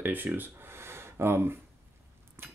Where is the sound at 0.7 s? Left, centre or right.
Right.